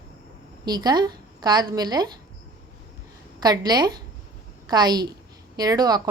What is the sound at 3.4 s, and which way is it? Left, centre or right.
A woman's voice, centre.